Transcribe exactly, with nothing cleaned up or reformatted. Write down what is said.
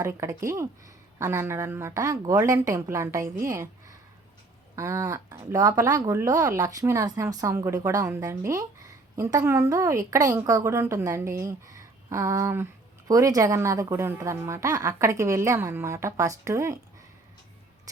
ఇక్కడికి అని అన్నాడు అనమాట. గోల్డెన్ టెంపుల్ అంట ఇది. లోపల గుడిలో లక్ష్మీ నరసింహస్వామి గుడి కూడా ఉందండి. ఇంతకుముందు ఇక్కడ ఇంకో గుడి ఉంటుందండి, పూరి జగన్నాథ గుడి ఉంటుంది అనమాట. అక్కడికి వెళ్ళామన్నమాట ఫస్ట్.